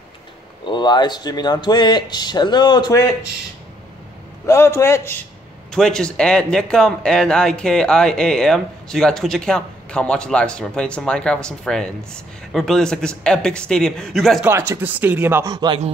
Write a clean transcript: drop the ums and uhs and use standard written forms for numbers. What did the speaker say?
Live streaming on Twitch. Hello, Twitch. Hello, Twitch. Twitch is at Nikiam, Nikiam. So you got a Twitch account? Come watch the live stream. We're playing some Minecraft with some friends. And we're building this like this epic stadium. You guys gotta check the stadium out like